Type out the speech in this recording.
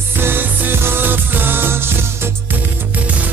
Sur la plage.